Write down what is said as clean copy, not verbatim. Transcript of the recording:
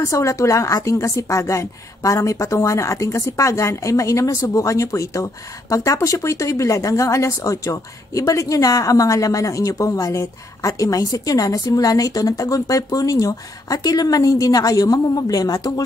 Sa ulat-ula ang ating kasipagan. Para may patunguhan ang ating kasipagan ay mainam na subukan niyo po ito. Pagtapos niyo po ito ibilad hanggang alas 8, ibalik niyo na ang mga laman ng inyo pong wallet at i-mindset niyo na na simula na ito ng tagumpay po ninyo at kailanman hindi na kayo mamumroblema tungkol